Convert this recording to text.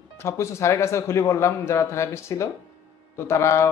সব কিছু স্যারের কাছে খুলে বললাম, যারা থেরাপিস্ট ছিল, তো তারা।